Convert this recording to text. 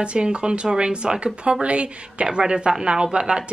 Contouring, so I could probably get rid of that now, but that